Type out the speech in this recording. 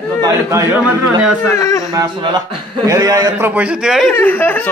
दाइ हो, नयाँ सुन ल। हेर यहाँ यत्रो पैसा थियो है।